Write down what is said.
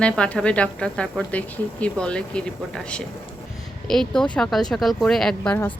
পাঠাবে ডাক্তার, তারপর দেখি কি বলে, কি রিপোর্ট আসে। এই তো সকাল সকাল করে একবার।